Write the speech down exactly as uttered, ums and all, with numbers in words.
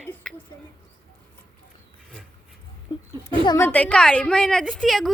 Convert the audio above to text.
असं म्हणते काळी महिना दिसती.